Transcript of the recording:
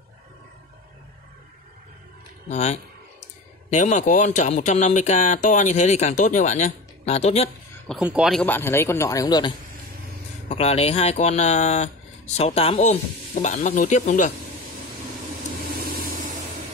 Đấy. Nếu mà có con trở 150k to như thế thì càng tốt nha các bạn nhé, là tốt nhất. Còn không có thì các bạn thể lấy con nhỏ này cũng được này, hoặc là lấy hai con 68 ôm các bạn mắc nối tiếp cũng được.